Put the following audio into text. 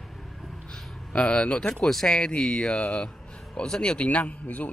Nội thất của xe thì có rất nhiều tính năng, ví dụ.